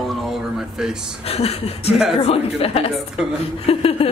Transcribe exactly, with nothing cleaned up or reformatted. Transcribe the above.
All over my face. She's growing fast.